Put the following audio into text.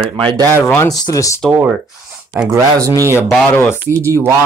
My dad runs to the store and grabs me a bottle of Fiji water.